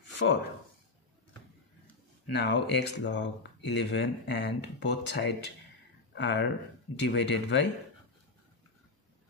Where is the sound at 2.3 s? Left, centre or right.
Left.